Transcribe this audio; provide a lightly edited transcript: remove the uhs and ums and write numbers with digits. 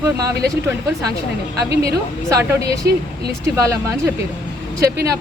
మా విలేజ్కి 24 శాంక్షన్ అయినాయి, అవి మీరు సార్ట్అవుట్ చేసి లిస్ట్ ఇవ్వాలమ్మా అని చెప్పారు. చెప్పిన.